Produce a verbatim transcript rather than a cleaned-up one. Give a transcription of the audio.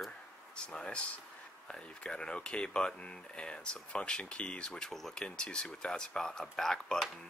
It's nice. Uh, you've got an OK button and some function keys, which we'll look into, see what that's about, a back button.